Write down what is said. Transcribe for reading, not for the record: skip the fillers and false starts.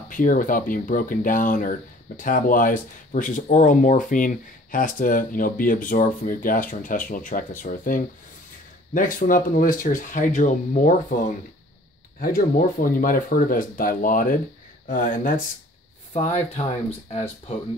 Pure without being broken down or metabolized, versus oral morphine has to, be absorbed from your gastrointestinal tract, that sort of thing. Next one up on the list here is hydromorphone. Hydromorphone you might have heard of as Dilaudid, and that's 5 times as potent.